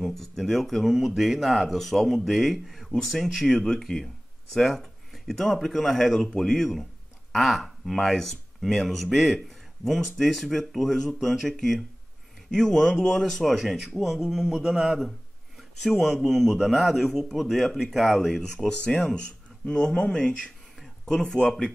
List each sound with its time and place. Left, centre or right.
0.0 s speech: centre
6.2 s speech: centre
6.5 s speech: centre
18.7 s speech: centre